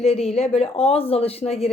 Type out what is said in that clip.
Böyle ağız dalışına.